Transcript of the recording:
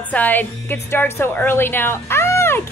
Outside. It gets dark so early now. Ah, I